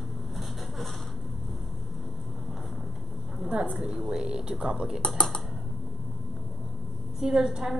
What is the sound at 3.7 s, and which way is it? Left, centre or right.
Speech, centre.